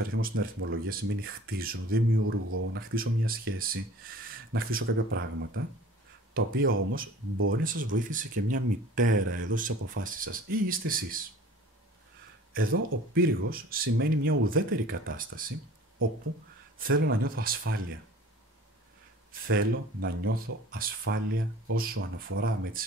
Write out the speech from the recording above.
Αριθμός στην αριθμολογία σημαίνει χτίζω, δημιουργώ, να χτίσω μια σχέση, να χτίσω κάποια πράγματα, τα οποία όμως μπορεί να σας βοήθησε και μια μητέρα εδώ στις αποφάσεις σας ή είστε εσείς. Εδώ ο πύργος σημαίνει μια ουδέτερη κατάσταση όπου θέλω να νιώθω ασφάλεια. Θέλω να νιώθω ασφάλεια όσο αναφορά με τις